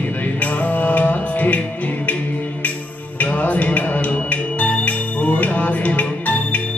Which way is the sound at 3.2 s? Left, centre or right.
Left.